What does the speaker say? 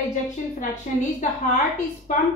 Ejection fraction is the heart is pumped.